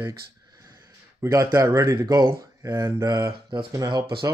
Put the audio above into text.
We got that ready to go, and that's going to help us out.